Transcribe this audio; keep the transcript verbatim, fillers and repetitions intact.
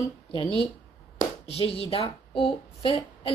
يعني جيدة وفي.